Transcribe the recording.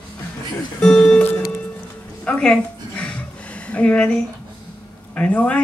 Okay. Are you ready? I know I